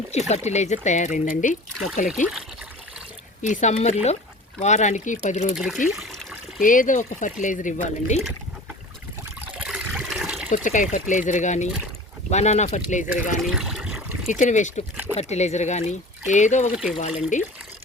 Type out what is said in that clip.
మంచి ఫర్టిలైజర్ తయారైందండి మొక్కలకి. ఈ సమ్మర్లో వారానికి 10 రోజులకి ఏదో ఒక ఫర్టిలైజర్ ఇవ్వాలండి. పుచ్చకాయ ఫర్టిలైజర్ కానీ, బనానా ఫర్టిలైజర్ కానీ, kitchen waste fertiliser కానీ ఏదో ఒకటి ఇవ్వాలండి.